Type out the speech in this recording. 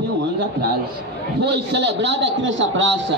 Mil anos atrás. Foi celebrada aqui nessa praça.